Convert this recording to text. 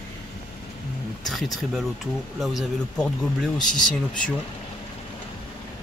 Une très très belle auto. Là vous avez le porte-gobelet aussi, c'est une option.